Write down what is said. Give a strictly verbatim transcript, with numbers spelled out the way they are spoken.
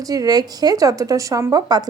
রেখে যতটা সম্ভব পাতলা।